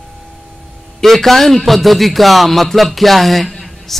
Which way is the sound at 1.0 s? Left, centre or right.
Centre.